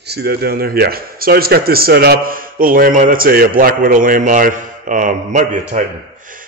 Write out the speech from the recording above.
See that down there? Yeah. So I just got this set up. Little landmine. That's a Black Widow landmine. Might be a Titan.